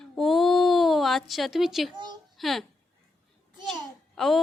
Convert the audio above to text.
ও আচ্ছা, তুমি হ্যাঁ, ও।